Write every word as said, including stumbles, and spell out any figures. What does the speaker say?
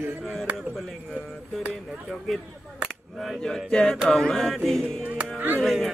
Arep pelenga turina chokit. Na joche tongati.